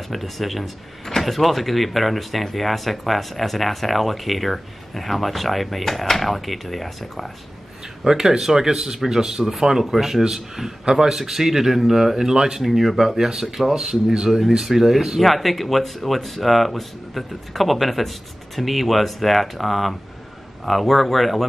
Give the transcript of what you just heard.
Decisions, as well as it gives me a better understanding of the asset class as an asset allocator and how much I may allocate to the asset class. Okay, so I guess this brings us to the final question: is, have I succeeded in enlightening you about the asset class in these 3 days? Yeah, I think what's was the couple of benefits to me was that we're at a